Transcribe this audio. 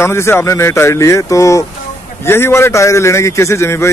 जैसे आपने नए टायर लिए तो यही वाले टायर लेने की कैसे जमी भाई?